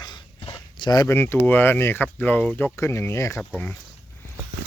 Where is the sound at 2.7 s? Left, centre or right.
Left.